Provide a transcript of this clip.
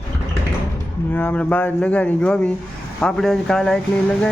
આપણે બહાર લગાડી જોવી. આપણે હજી કાલે એટલી લગાવી.